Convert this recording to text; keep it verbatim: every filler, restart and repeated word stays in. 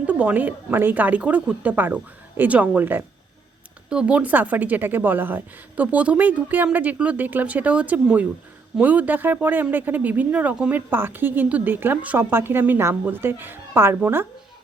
বনে মানে এই গাড়ি করে ঘুরতে পারো এই জঙ্গলটায়। তো বন সাফারি যেটাকে বলা হয়। তো প্রথমেই ঢুকে আমরা যেগুলো দেখলাম সেটা হচ্ছে ময়ূর। ময়ূর দেখার পরে আমরা এখানে বিভিন্ন রকমের পাখি কিন্তু দেখলাম। সব পাখির আমি নাম বলতে পারবো না।